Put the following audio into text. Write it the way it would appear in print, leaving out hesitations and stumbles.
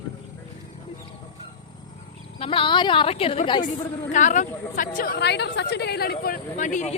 നമ്മൾ ആരും അറക്കരുത് ഗൈസ്, കാരണം സച്ചു റൈഡർ സച്ചുവിന്റെ കയ്യിലാണ് ഇപ്പോൾ വണ്ടി ഇരിക്കുന്നത്.